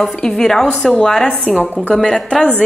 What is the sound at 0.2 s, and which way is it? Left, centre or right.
Speech, centre.